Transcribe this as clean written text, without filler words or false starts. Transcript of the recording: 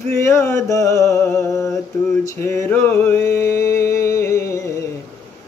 ज़्यादा तुझे रोए।